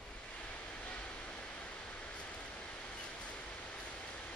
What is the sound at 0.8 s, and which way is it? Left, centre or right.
Vehicle, left.